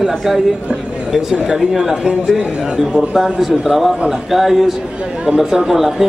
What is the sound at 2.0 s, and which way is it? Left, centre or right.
A man's voice, right.